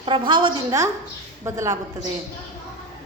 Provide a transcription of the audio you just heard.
ಪ್ರಭಾವದಿಂದ ಬದಲಾಗುತ್ತದೆ.